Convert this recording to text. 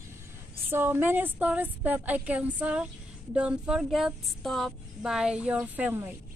So many stories that I can share. Don't forget stop by your family.